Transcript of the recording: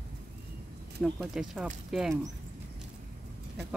นกก็จะชอบแย่ง แล้วก็